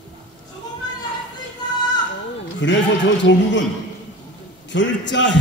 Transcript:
그래서 저 조국은 결자.